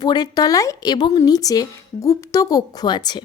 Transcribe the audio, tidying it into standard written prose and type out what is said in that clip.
উপরের তলায় এবং নিচে গুপ্ত কক্ষ আছে।